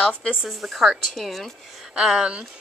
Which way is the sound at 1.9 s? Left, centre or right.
Centre.